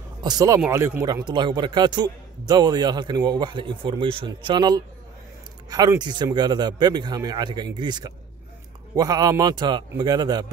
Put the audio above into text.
Asalaamu calaykum waraxmatullaahi wabarakaatu. Daawadayaal, halkani waa Ubaxle Information Channel, xaruntiisa magaalada Birmingham ee cariga Ingiriiska. Waxa aa maanta magaalada.